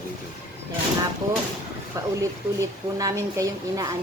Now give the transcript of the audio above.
Kaya nga po, paulit-ulit po namin kayong.